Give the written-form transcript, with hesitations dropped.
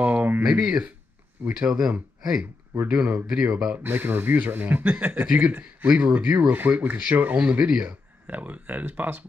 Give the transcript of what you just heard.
Maybe if we tell them, hey, we're doing a video about making reviews right now. If you could leave a review real quick, we could show it on the video. That is possible.